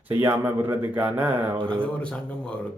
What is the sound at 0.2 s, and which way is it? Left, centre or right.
A man's voice, right.